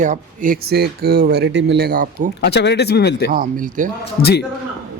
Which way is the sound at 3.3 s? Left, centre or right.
Centre.